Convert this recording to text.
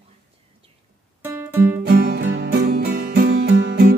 (no speech)